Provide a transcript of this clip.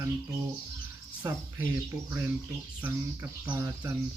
Sabbe pūrentu saṅkappā.